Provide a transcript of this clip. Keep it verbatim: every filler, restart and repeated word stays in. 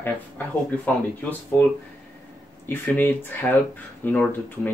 I, I hope you found it useful. If you need help in order to make